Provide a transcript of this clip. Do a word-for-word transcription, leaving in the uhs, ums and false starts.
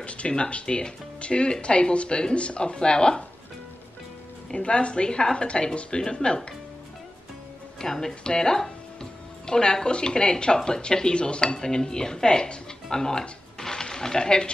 Too much there. Two tablespoons of flour, and lastly half a tablespoon of milk. Go and mix that up. Oh, now of course you can add chocolate chippies or something in here. In fact, I might. I don't have